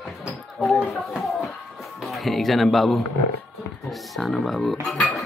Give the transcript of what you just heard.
एकजना बाबु, सानो बाबु।